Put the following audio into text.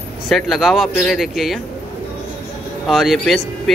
Set लगा हुआ pair है देखिए ये। और ये पेयर।